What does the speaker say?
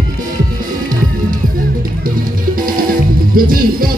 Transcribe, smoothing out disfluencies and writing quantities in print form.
Petit.